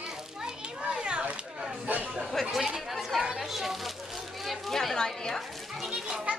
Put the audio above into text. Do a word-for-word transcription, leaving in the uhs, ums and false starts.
What, what do you put there? You have an idea?